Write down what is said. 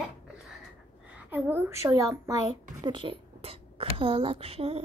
I will show y'all my fidget collection.